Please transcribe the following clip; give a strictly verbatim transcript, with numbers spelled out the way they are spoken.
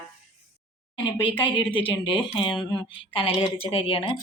ഞാനിപ്പോൾ ഈ കരി എടുത്തിട്ടുണ്ട്, കനൽ കത്തിച്ച കരിയാണ്.